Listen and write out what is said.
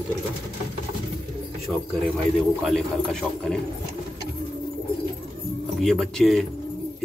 का शौक करें भाई, देखो काले खाल का शौक करें। अब ये बच्चे।